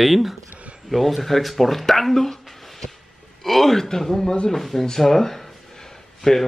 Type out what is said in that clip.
Lo vamos a dejar exportando. Uy, tardó más de lo que pensaba. Pero